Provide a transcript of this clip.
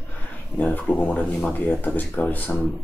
V klubu Moderní magie, tak říkal, že jsem